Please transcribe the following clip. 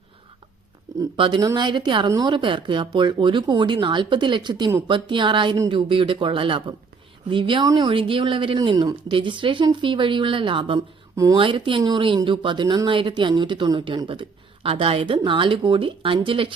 11,600 പേർക്ക് അപ്പോൾ 1,40,36,000 രൂപയുടെ കൊള്ളലാഭം. ദിവ്യ ഉണ്ണി ഒഴികെയുള്ളവരിൽ നിന്നും രജിസ്ട്രേഷൻ ഫീ വഴിയുള്ള ലാഭം 3500 × 11,599, അതായത് 4 കോടി 5 ലക്ഷം.